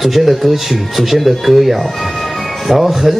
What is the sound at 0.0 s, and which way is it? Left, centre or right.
Speech, centre.